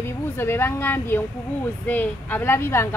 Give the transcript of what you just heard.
Ebibuuzo bye baŋŋambye nkubuuze abalabi bange.